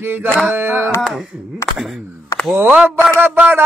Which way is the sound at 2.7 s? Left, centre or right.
Centre.